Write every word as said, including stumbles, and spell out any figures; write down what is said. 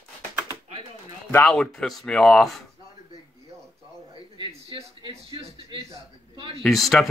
I don't know. That would piss me off. It's not a big deal. It's all right if you It's just, it's just, it's, buddy. He's stepping.